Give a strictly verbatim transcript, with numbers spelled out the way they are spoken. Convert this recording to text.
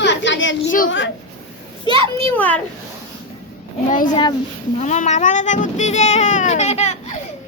ভাই সাহেব, আমার মাথা ব্যথা করতেছে।